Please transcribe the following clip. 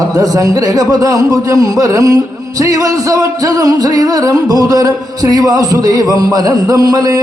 സംഗ്രഹപദാംബുജംബരം ശ്രീവത്സവക്ഷസം Sreedharam ഭൂധരം ശ്രീവാസുദേവം അനന്തം മലേ.